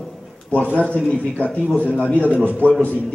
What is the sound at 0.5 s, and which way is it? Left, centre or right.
A man's voice, left.